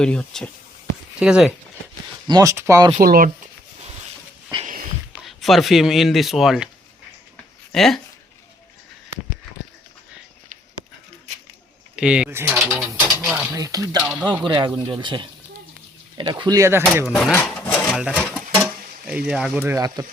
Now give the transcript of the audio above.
তৈরি হচ্ছে, ঠিক আছে? Most powerful perfume in this world. হ্যাঁ, ঠিক। আগুন, বাপরে, কি দাও দাও করে আগুন জ্বলছে। এটা খুলিয়া দেখা যাবে না, না মালটা। এই যে আগরের আতর।